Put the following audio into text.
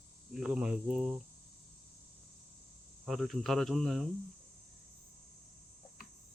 이거 말고 알을 좀 달아줬나요?